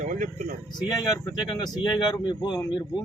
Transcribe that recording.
CI గారు, ప్రత్యేకంగా CI గారు మీరు భూమి.